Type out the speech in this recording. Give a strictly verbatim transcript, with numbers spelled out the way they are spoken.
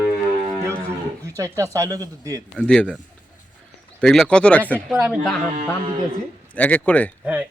কেউ দুই- দুই চারটা চাইলেও কিন্তু দিয়ে দিই। দিয়ে দেন। তো এগুলা কত রাখছেন? এক এক করে আমি দাম দাম দিতেছি। এক এক করে? হ্যাঁ।